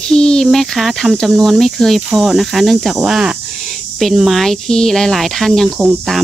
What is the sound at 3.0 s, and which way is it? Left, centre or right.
Speech, centre.